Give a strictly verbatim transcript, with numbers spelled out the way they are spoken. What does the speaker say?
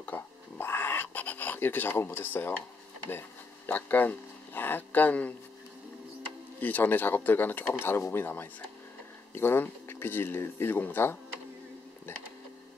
그러니까 막 팍팍팍 이렇게 작업을 못했어요. 네, 약간 약간 이전의 작업들과는 조금 다른 부분이 남아있어요. 이거는 피피지 일공사. 네.